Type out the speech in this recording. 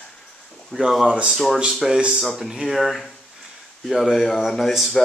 We got a lot of storage space up in here. We got a nice